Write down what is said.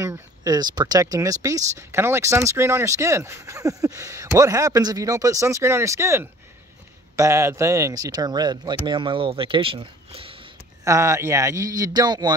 Is protecting this piece, kind of like sunscreen on your skin. What happens if you don't put sunscreen on your skin? Bad things. You turn red, like me on my little vacation. Yeah, you don't want